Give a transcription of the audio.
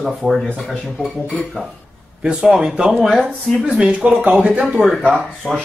Da Ford, essa caixinha é um pouco complicada. Pessoal, então não é simplesmente colocar o retentor, tá? Só